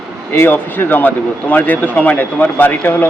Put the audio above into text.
এই অফিসে জমা দেবো। তোমার যেহেতু সময় নাই, তোমার বাড়িটা হলো।